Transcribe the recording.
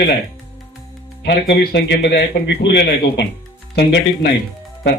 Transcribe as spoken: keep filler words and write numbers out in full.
आहे, फार कमी संख्येमध्ये आहे, पण विखुरलेला आहे, तो पण संघटित नाही. तर.